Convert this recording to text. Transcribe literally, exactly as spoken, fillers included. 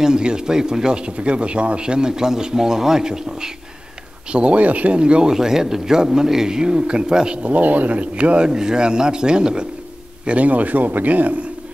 He is faithful and just to forgive us our sin and cleanse us from all unrighteousness. So the way a sin goes ahead to judgment is you confess to the Lord and it's judged, and that's the end of it. It ain't gonna show up again.